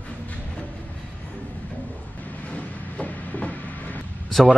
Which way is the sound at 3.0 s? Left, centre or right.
Left.